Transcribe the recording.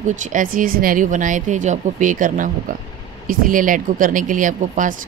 कुछ ऐसी सिनेरियो बनाए थे जो आपको पे करना होगा, इसीलिए let go करने के लिए आपको पास्ट।